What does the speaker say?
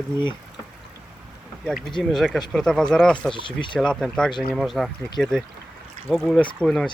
Dni. Jak widzimy, rzeka Szprotawa zarasta rzeczywiście latem tak, że nie można niekiedy w ogóle spłynąć.